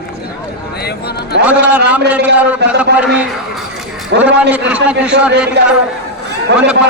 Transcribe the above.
మోదుగల రామిరెడ్డి గారు పెద్దపరిమి, ముదివాణి కృష్ణ కిషోర్ రెడ్డి గారు కొండపల్లి.